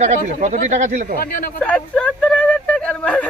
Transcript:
টাকা ছিল? কতটি টাকা ছিল তোমার? 60-70 হাজার টাকার মাল।